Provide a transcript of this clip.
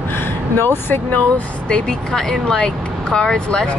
No signals. They be cutting like cars left.